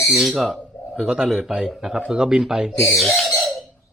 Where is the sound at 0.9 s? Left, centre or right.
Centre.